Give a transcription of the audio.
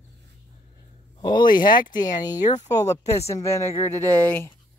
Holy heck, Danny, you're full of piss and vinegar today.